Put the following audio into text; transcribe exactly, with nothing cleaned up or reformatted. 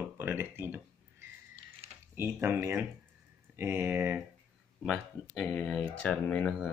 Por el estilo. Y también eh, va a eh, echar menos.